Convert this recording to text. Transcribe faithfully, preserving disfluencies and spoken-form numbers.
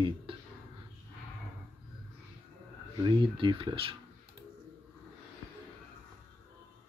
Read the flash.